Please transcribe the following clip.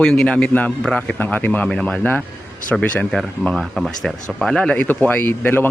Po yung ginamit na bracket ng ating mga minamahal na service center, mga kamaster. So paalala, ito po ay dalawang